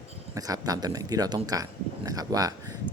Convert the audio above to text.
นะครับตามตำแหน่งที่เราต้องการนะครับว่า